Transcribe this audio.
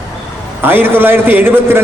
1972.